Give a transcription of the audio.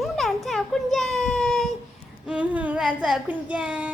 หลานสาวคุณยาย อือหือหลานสาวคุณยา